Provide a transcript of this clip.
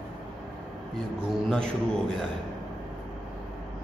ये घूमना शुरू हो गया है।